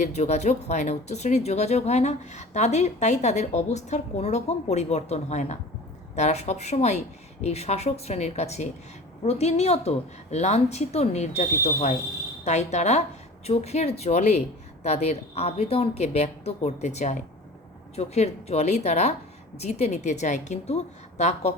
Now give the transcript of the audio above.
যোগাযোগ হয় না, উচ্চ শ্রেণীর যোগাযোগ হয় না তাদের, তাই তাদের অবস্থার কোনো রকম পরিবর্তন হয় না। তারা সবসময় এই শাসক শ্রেণীর কাছে প্রতিনিয়ত লাঞ্ছিত, নির্যাতিত হয়। তাই তারা চোখের জলে তাদের আবেদনকে ব্যক্ত করতে চায়, চোখের জলেই তারা জিতে নিতে চায়, কিন্তু তা।